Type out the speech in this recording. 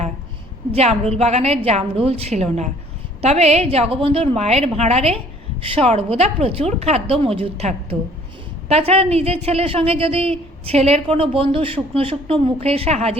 জামরুল বাগানের জামরুল ছিল না, তবে জগবন্ধুর মায়ের ভাঁড়ারে সর্বদা প্রচুর খাদ্য মজুদ থাকত। তাছাড়া নিজের ছেলের সঙ্গে যদি ছেলের কোনো বন্ধু শুকনো শুকনো মুখে এসে হাজির।